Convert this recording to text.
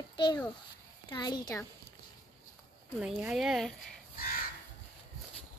हो गाड़ी। नहीं आया है।